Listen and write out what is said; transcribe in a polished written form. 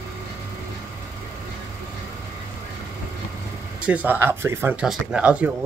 Are absolutely fantastic. Now, as you